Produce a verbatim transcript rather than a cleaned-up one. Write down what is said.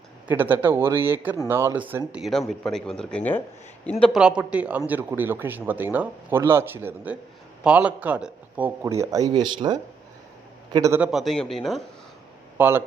கிட்டத்தட்ட ஒரு ஏக்கர் நாலு சென்ட் இடம் விற்பனைக்கு வந்திருக்குங்க. இந்த ப்ராப்பர்ட்டி அமைஞ்சிருக்கக்கூடிய லொக்கேஷன் பார்த்தீங்கன்னா பொள்ளாச்சியிலேருந்து பாலக்காடு போகக்கூடிய ஹைவேஸில் கிட்டத்தட்ட பார்த்தீங்க அப்படின்னா பாலக்காடு.